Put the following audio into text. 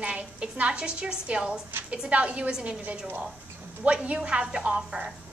It's not just your skills, it's about you as an individual, what you have to offer.